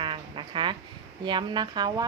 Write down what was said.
างนะคะ ย้ำนะคะว่า